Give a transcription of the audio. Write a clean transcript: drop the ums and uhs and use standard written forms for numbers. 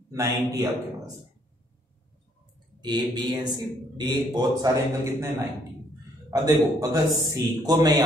90 आपके पास, A B and C D बहुत सारे एंगल कितने 90। अब देखो अगर सी को मैं